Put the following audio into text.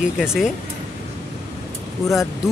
ये कैसे पूरा।